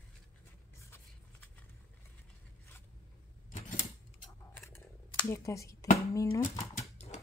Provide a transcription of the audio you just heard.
Ya casi termino.